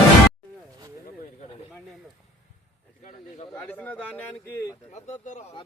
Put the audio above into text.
తడిసిన ధాన్యానికి.